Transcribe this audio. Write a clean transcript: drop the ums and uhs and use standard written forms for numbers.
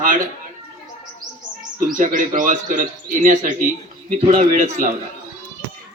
तुमच्याकडे प्रवास करत येण्यासाठी मी थोडा वेळच लावला.